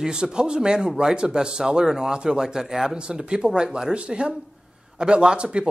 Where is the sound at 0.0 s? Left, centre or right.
Centre.